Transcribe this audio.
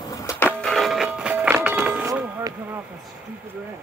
So hard coming off that stupid ramp.